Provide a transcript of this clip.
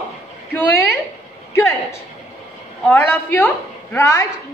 Quill, quilt. All of you write.